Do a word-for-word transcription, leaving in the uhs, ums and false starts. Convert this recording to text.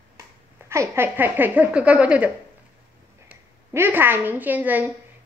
嘿嘿嘿嘿嘿，嘿嘿嘿嘿，吕凯明先生。